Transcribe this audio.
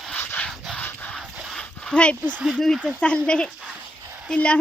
पाय पुसणी धुईचं चाललंय तिला.